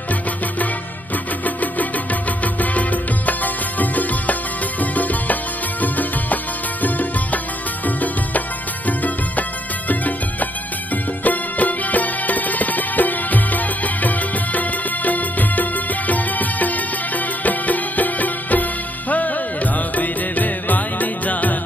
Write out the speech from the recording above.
આવી રે વેવાઈની જાન.